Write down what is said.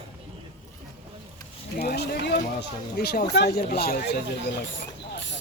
বিশাল সাইজের ব্ল্যাক। বিশাল সাইজের ব্ল্যাক।